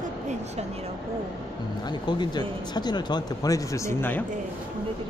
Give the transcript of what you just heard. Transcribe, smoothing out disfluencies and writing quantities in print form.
펜션이라고. 아니 거기 이제 네. 사진을 저한테 보내주실 수 있나요? 네, 보내드릴.